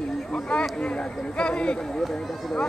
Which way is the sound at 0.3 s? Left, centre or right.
Centre.